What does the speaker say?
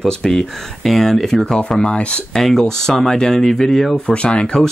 plus B. And if you recall from my angle sum identity video for sine and cosine,